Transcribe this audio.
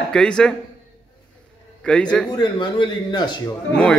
¿Qué dice? ¿Qué dice? Eguren Manuel Ignacio. Muy